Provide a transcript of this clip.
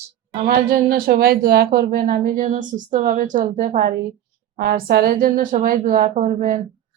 আমার জন্য সবাই দোয়া করবেন, আমি যেন সুস্থভাবে চলতে পারি। আর স্যারের জন্য সবাই দোয়া করবেন।